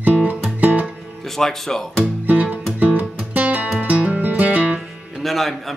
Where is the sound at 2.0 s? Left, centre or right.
Right.